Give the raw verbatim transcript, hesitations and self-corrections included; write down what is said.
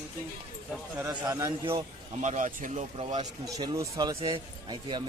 ખૂબ સરસ આનંદ થયો. અમારો આ છેલ્લો પ્રવાસનું છેલ્લું સ્થળ છે. અહીંથી અમે.